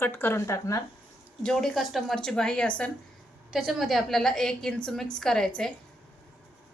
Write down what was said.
Cut करून टाकणार. जेवढी कस्टमरची बाही असेल त्याच्यामध्ये आपल्याला 1 इंच मिक्स करायचं आहे.